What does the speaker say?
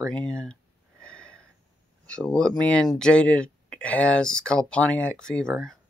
Hen. So what me and Jaded has is called Pontiac Fever.